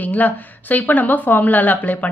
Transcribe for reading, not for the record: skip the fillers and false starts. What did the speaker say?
ஓகேங்களா? ஸோ இப்போ நம்ம ஃபார்முலாவில் அப்ளை.